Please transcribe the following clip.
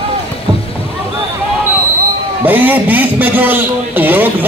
भाई ये बीच में जो लोग।